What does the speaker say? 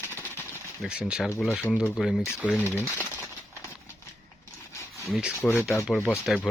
দেখছেন, সারগুলো সুন্দর করে মিক্স করে নেবেন। মিক্স করে তারপর বস্তায় ভরে।